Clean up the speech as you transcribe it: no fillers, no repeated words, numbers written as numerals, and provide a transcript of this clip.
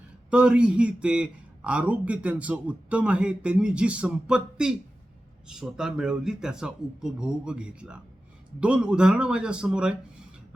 तरीही ते आरोग्य त्यांचं उत्तम आहे. त्यांनी जी संपत्ती स्वतः मिळवली त्याचा उपभोग घेतला. दोन उदाहरणं माझ्या समोर आहे.